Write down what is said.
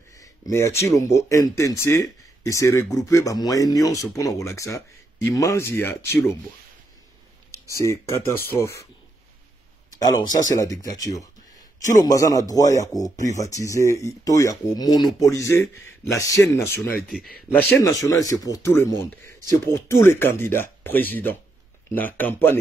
Mais ya Tshilombo, NTNC ese regroupe bamoyen nyonso mpona kolakisa image ya Tshilombo. C'est catastrophe. Alors ça, c'est la dictature. Tshilombo aza na droit ya koprivatiser to ya komonopoliser la chaîne nationale te. La chaîne nationale, c'est pour tout le monde, c'est pour tous les candidats présidents na campagne.